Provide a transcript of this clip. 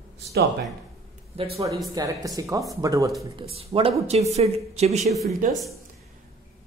Stop band. That's what is characteristic of Butterworth filters. What about Chebyshev filters?